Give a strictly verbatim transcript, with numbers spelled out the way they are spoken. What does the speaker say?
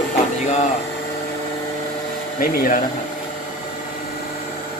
ตอนนี้ก็ ไม่มีแล้วนะครับ